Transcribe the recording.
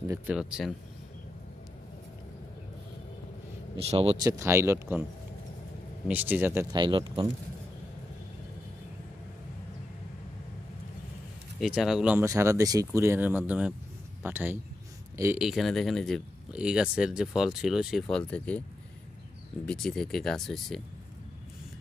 দেখতে পাচ্ছেন সব হচ্ছে থাই লটকন, মিষ্টি জাতের থাই লটকন। এই চারাগুলো আমরা সারা দেশেই কুরিয়ারের মাধ্যমে পাঠাই। এইখানে দেখেন, এই যে এই গাছের যে ফল ছিল সেই ফল থেকে বিচি থেকে গাছ হয়েছে।